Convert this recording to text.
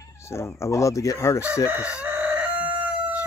So I would love to get her to sit because